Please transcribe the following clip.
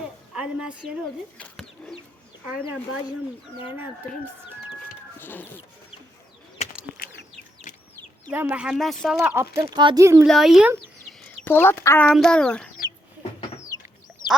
Animasyonu oldu. Aynen bacım, nenem, durum. Ya Muhammed Salah, Abdülkadir Mülayim, Polat Alemdar var.